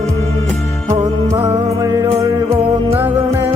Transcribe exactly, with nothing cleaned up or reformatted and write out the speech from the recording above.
온 마음을 열고 나그네.